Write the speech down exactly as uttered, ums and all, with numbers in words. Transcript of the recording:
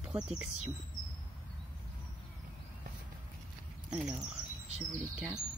Protection. Alors, je vous l'écarte.